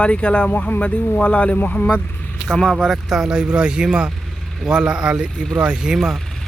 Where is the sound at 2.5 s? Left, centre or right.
Centre.